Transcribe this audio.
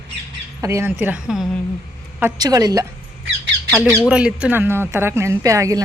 ಅದೇನಂತೀರ, ಅಚ್ಚುಗಳಿಲ್ಲ. ಅಲ್ಲಿ ಊರಲ್ಲಿತ್ತು, ನಾನು ತರಕ್ಕೆ ನೆನಪೇ ಆಗಿಲ್ಲ.